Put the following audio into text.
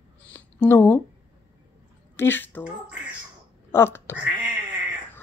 Ну? И что? А кто?